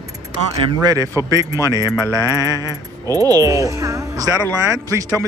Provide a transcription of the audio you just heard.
I am ready for big money in my life. Oh, is that a line? Please tell me.